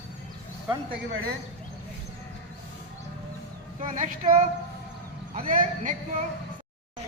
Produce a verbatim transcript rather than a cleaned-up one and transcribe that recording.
ಕಣ್ಣು ತೆಗಿಬೇಡಿ. So next ಅದೇ ನೆಕ್ಕು.